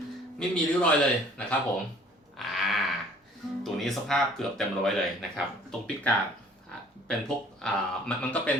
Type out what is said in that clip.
ไม่มีริ้วรอยเลยนะครับผม ตัวนี้สภาพเกือบเต็มร้อยเลยนะครับ ตรง pickguard เป็นพวกมันก็เป็น